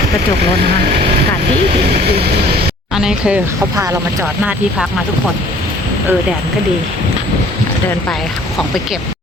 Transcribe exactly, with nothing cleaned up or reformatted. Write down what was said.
กระจกรถนะคะอากาศดีดีดี อันนี้คือเขาพาเรามาจอดหน้าที่พักนะทุกคน เออแดดก็ดี เดินไปของไปเก็บ